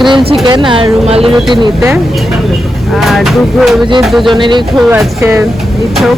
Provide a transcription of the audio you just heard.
Grill chicken আর রুমালি রুটি নিতে। আর ডুগু অভিজিৎ দুজনেরই খুব আজকে ইচ্ছেও।